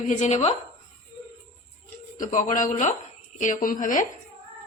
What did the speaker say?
ভেজে নেব। তো পকোড়াগুলো এরকমভাবে।